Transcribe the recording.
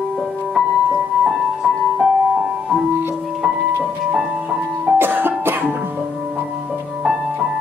(no speech)